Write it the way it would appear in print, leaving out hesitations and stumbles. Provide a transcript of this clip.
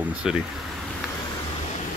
In the city.